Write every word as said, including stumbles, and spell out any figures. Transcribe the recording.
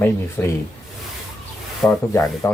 ไม่มีฟรี ก็ทุกอย่างจะต้อง